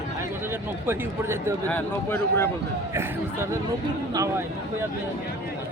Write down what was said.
ভাই বলছে যে 90 উপরে যেতে হবে। হ্যাঁ, 90-এর উপরে বলতে। বুঝতে পারছেন? 90 না ভাই, 90 আর।